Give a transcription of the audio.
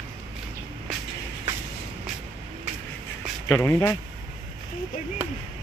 จอดตรงนี้ได้ ไปนี่